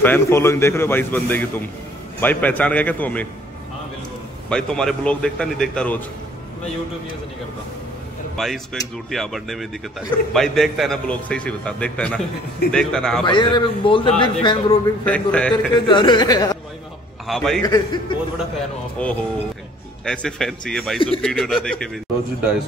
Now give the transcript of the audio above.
Fan following देख रहे हो भाई इस बंदे की तुम? भाई पहचान गए क्या तुम हमें? हाँ बिल्कुल। भाई तुम्हारे ब्लॉग देखता नहीं देखता रोज? मैं यूट्यूब यूज नहीं करता। भाई इसको एक झूठी बढ़ने में दिक्कत आ रही है। भाई देखता है ना ब्लॉग, सही से बता, देखता है ना? देखता है ना? हाँ भाई अरे बोलते big fan bro, big fan bro करके जा रहे हैं। हाँ भाई बहुत बड़ा फैन हूँ। ओहो, ऐसे फैन चाहिए भाई जो वीडियो ना देखे मेरी। रोज 250।